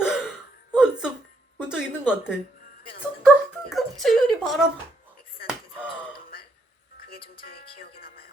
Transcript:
아, 진짜 본 적 있는 것 같아. 미쳤다. 최유리 바람. X한테 상처 줬던 말 그게 좀 제일 기억에 남아요.